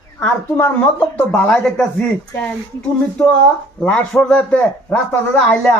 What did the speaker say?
আর তোমার মতলব তো বালাই দেখতাছি। তুমি তো লাস্ট পর্যায়ে রাস্তা দাদা আইলা।